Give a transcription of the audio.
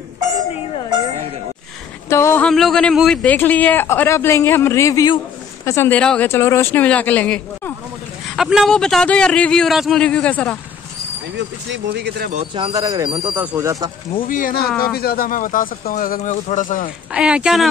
तो हम लोगों ने मूवी देख ली है और अब लेंगे हम रिव्यू। बस अंधेरा हो गया, चलो रोशनी में जाके लेंगे। अपना वो बता दो यार रिव्यू, राजकमल रिव्यू कैसा रहा? रिव्यू पिछली मूवी की तरह बहुत शानदार, अगर हेमंत होता सो जाता। मूवी है ना काफी ज्यादा, मैं बता सकता हूँ अगर मेरे को थोड़ा सा क्या नाम?